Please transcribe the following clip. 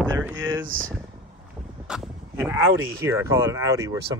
There is an outie here. I call it an outie where some